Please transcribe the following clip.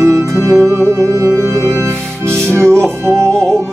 け主を褒。